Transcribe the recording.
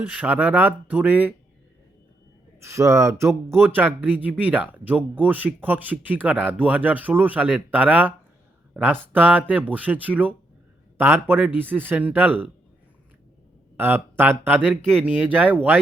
সারা রাত ধরে যোগ্য চাকরিজীবীরা, যোগ্য শিক্ষক শিক্ষিকারা 2016 সালের তারা রাস্তাতে বসেছিল। তারপরে ডিসি সেন্ট্রাল তাদেরকে নিয়ে যায়।